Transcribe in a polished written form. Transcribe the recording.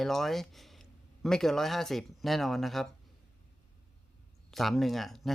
100ไม่เกิน150แน่นอนนะครับ31อ่ะนะ